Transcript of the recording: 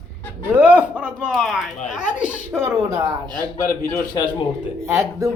ও ফরহাদ ভাই, ভাই। আরে সর্বনাশ, একবারে ভিডিওর শেষ মুহূর্তে। একদম।